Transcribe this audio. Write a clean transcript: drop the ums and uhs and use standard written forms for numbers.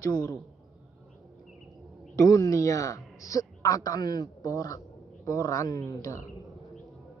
Penjuru. Dunia seakan porak-poranda.